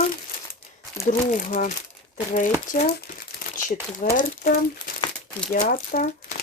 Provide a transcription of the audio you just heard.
Друга, третя, четверта, п'ята.